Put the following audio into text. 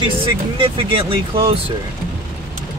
Be significantly closer.